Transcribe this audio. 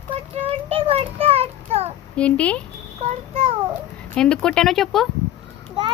కొట్టుంటే కొడతావు. ఏంటి? కొడతావు. ఎందుకు కొట్టానో చెప్పు.